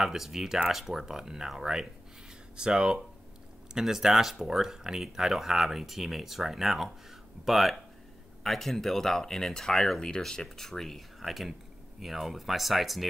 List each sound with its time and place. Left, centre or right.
0.0 s speech: centre